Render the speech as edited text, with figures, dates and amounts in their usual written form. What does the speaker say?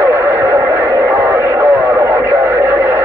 Score out on Saturday.